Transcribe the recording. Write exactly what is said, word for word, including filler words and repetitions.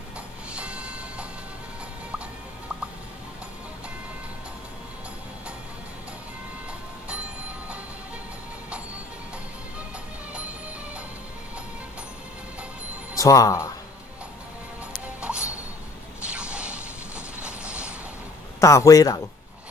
唰！大灰狼。